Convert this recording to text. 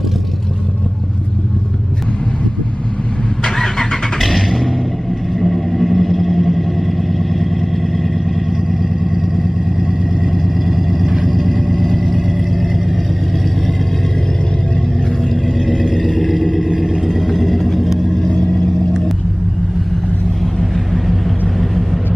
(no speech)